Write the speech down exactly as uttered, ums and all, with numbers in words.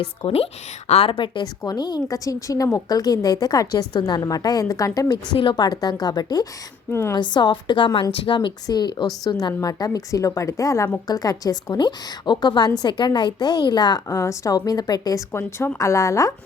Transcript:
వేసుకొని ఆరబెట్టేసుకొని ఇంకా చిన్న చిన్న ముక్కల కింద అయితే కట్ చేస్తుంది అనమాట. ఎందుకంటే మిక్సీలో పడతాం కాబట్టి సాఫ్ట్గా మంచిగా మిక్సీ వస్తుందన్నమాట. మిక్సీలో పడితే అలా ముక్కలు కట్ చేసుకొని ఒక వన్ సెకండ్ అయితే ఇలా స్టవ్ మీద పెట్టేసి కొంచెం అలా అలా.